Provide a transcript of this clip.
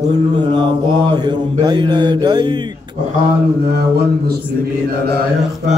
ذلنا ظاهر بين يديك، وحالنا والمسلمين لا يخفى.